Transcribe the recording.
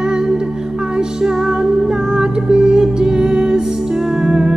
I shall not be disturbed.